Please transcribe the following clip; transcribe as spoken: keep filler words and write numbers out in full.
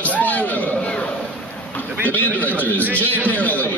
Spyro. The band director is Jay Carroll.